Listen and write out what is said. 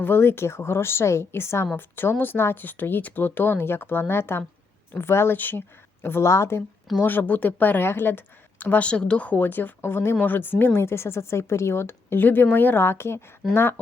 Великих грошей, і саме в цьому знаці стоїть Плутон як планета величі, влади. Може бути перегляд ваших доходів, вони можуть змінитися за цей період. Любі мої раки, на